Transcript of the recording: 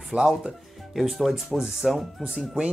Flauta, eu estou à disposição com